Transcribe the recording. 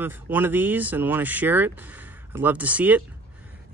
One of these and want to share it, I'd love to see it.